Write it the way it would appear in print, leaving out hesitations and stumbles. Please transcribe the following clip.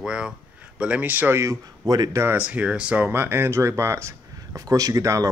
Well, but let me show you what it does here. So my Android box, of course you can download